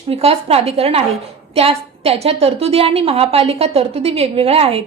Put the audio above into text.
विकास प्राधिकरण आहे. त्याच्या तरतुदी आणि महापालिका तरतुदी वेगवेगळ्या आहेत.